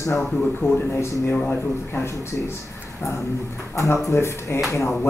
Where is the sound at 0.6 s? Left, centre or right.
Left.